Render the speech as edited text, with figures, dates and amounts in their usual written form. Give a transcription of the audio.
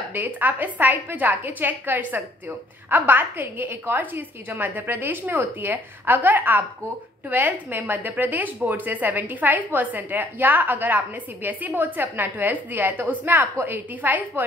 Updates आप इस site पे जाके चेक कर सकते हो। अब बात करेंगे एक और चीज़ की जो मध्य प्रदेश में होती है। अगर आपको 12th में मध्य प्रदेश बोर्ड से 75% है या अगर आपने CBSE board से अपना 12th दिया है तो उसमें आपको 85%